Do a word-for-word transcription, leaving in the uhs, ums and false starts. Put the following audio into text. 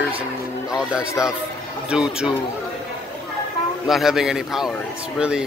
And all that stuff due to not having any power. It's really